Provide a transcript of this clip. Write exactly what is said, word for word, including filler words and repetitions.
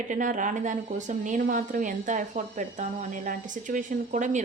పెట్టినా రాని దానికోసం నేను మాత్రం ఎంత ఎఫర్ట్ పెడతాను అనేలాంటి సిచ్యువేషన్ కూడా మీరు.